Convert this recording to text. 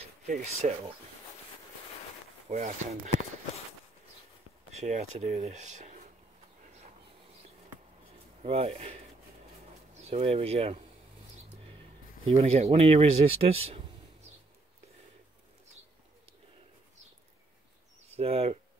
Get your set up where I can show you how to do this. Right, so here we go. You want to get one of your resistors. So